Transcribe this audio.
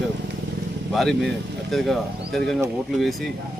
భారీ అత్యధికంగా ఓట్లు వేసి.